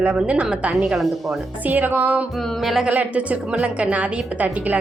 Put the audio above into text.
வந்து நம்ம தண்ணி கலந்துக்கணும். சீரகம் மிளகெல்லாம் எடுத்து வச்சுருக்கோமில்லங்க கண்ணு, அதையும் இப்போ தட்டிக்கலாம்.